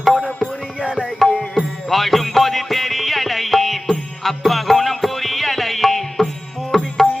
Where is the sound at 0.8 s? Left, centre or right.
Right.